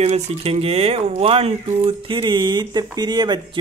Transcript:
में सीखेंगे 1 2 3। तो प्रिय बच्चों।